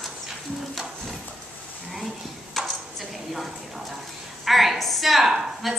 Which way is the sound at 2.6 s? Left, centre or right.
Centre.